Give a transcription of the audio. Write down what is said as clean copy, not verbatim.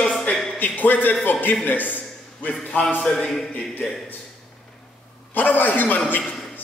Equated forgiveness with canceling a debt. Part of our human weakness.